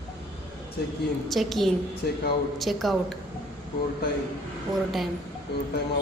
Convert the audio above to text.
Check in. Check in. Check out. Checkout. Overtime. Overtime. Overtime.